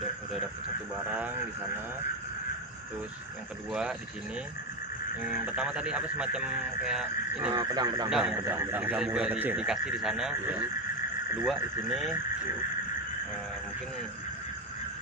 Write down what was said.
Udah dapet satu barang di sana. Terus yang kedua di sini. Yang pertama tadi apa, semacam kayak ini? Pedang, pedang. Pedang, ya? Pedang, pedang samurai Kita juga kecil. Dikasih di sana. Terus kedua di sini mungkin.